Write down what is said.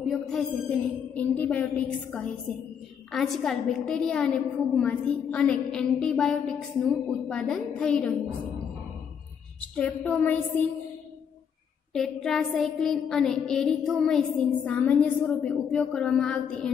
ઉપયોગ થાય છે તેને એન્ટીબાયોટિક્સ કહે છે. આજકાલ બેક્ટેરિયા અને ફૂગમાંથી અનેક એન્ટીબાયોટિક્સનું ઉત્પાદન થઈ રહ્યું છે. સ્ટ્રેપ્ટોમાઇસિન, ટેટ્રાસાયક્લિન અને એરિથ્રોમાઇસિન સામાન્ય સ્વરૂપે ઉપયોગ કરવામાં આવતી.